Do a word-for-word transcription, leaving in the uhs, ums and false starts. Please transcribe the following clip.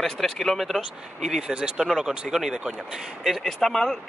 Tres kilómetros y dices, esto no lo consigo ni de coña. Es, está mal.